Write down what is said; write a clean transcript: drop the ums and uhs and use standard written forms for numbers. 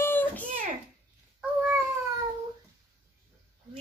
Here. Oh, wow.